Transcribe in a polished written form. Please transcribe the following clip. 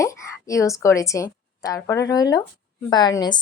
Use করেছি। তারপরে রইল বার্নিশ।